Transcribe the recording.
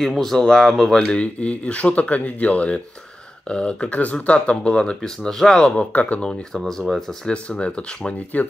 Ему заламывали, и что только не делали. Как результат, там была написана жалоба, как она у них там называется, следственный этот шманитет.